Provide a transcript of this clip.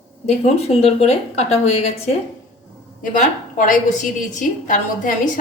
দেখুন সুন্দর করে কাটা হয়ে গেছে। এবার কড়াই বসিয়ে দিয়েছি, তার মধ্যে আমি